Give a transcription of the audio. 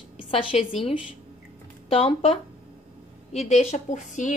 Sachêzinhos, tampa e deixa por cima.